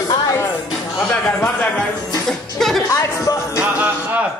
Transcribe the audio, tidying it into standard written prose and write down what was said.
Ice. My bad, guys. My bad, guys. Ice, but.